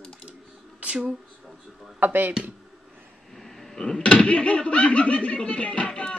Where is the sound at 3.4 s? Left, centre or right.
Centre.